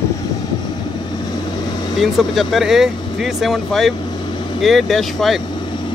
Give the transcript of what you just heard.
375A 375A-5।